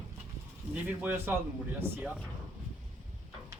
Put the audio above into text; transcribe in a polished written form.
Demir boyası aldım buraya, siyah.